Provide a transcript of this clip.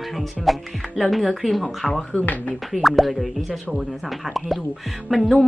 ให้ใช่ไหมแล้วเนื้อครีมของเขาก็คือเหมือนวิปครีมเลยเดี๋ยวลี่จะโชว์เนื้อสัมผัสให้ดูมันนุ่ม